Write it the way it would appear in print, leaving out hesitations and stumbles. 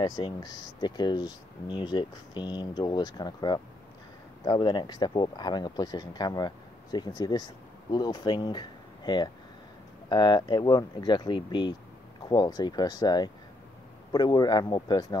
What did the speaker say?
Editing, stickers, music, themes, all this kind of crap. That'll be the next step up, having a PlayStation camera. So you can see this little thing here. It won't exactly be quality per se, but it will add more personality.